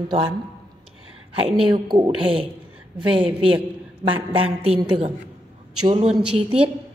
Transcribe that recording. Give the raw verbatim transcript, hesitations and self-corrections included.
Toán. Hãy nêu cụ thể về việc bạn đang tin tưởng. Chúa luôn chi tiết.